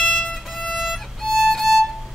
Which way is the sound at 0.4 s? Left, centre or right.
Centre.